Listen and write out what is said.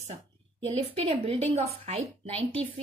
A lift in a building of height 90 feet.